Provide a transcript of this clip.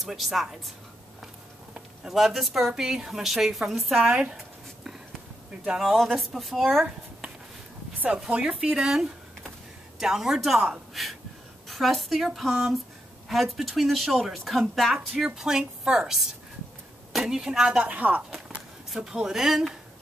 Switch sides. I love this burpee. I'm going to show you from the side. We've done all of this before. So pull your feet in, downward dog. Press through your palms, heads between the shoulders. Come back to your plank first. Then you can add that hop. So pull it in.